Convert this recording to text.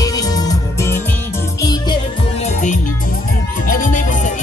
Eres nuevo de mí y te burlas de mí. ¿A dónde vas a ir?